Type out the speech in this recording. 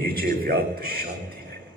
नीचे व्याप्त शांति है।